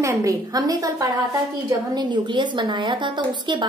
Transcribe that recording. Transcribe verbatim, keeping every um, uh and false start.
Membrane. हमने कल पढ़ा था कि जब हमने न्यूक्लियस बनाया था तो उसके बाद।